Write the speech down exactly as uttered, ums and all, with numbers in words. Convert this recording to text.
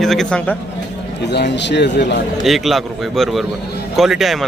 हिचं किती सांगता? तिचं ऐंशी आहे लाख. एक लाख रुपये. बरं बरं बरं क्वालिटी आहे.